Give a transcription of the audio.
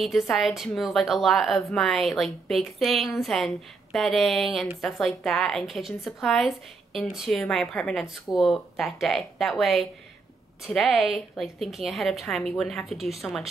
Decided to move like a lot of my like big things and bedding and stuff like that and kitchen supplies into my apartment at school that day. That way today, like thinking ahead of time, you wouldn't have to do so much.